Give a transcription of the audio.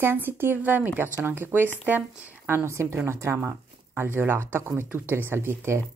Sensitive, mi piacciono anche queste, hanno sempre una trama alveolata come tutte le salviette.